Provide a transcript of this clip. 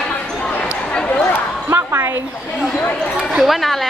มากไป ถือว่านานแล้ว